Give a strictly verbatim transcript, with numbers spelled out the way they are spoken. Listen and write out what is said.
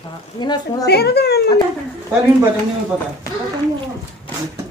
ये ना सुना। पहले बचन नहीं पता।